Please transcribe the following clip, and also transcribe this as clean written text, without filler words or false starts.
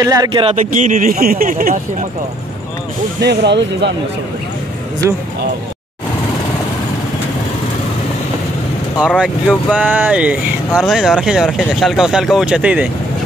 لار کې راته کینی دي. داسې مه کوه. اوس نیغ راځه چې ځان مو ځو. ارګ بای ارزه ورکه ورکه، خیال کو، خیال کو، چته دی.